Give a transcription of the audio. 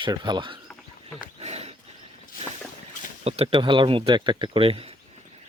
ভেলা, প্রত্যেকটা ভেলার মধ্যে একটা একটা করে।